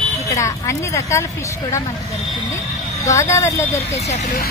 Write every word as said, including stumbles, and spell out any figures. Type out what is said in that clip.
ఇక్కడ అన్ని రకాల ఫిష్ కూడా మనకు దొరుకుతుంది. గోదావరిలో దొరికే చేపలు.